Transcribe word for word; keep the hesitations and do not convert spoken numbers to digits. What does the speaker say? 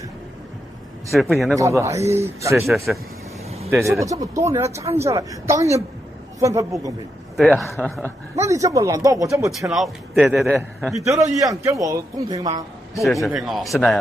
是不停的工作，是是是，对对对。这么这么多年来站下来，当然分配不公平。对呀。那你这么懒惰，我这么勤劳，对对对，你得到一样跟我公平吗？不公平哦。是那样。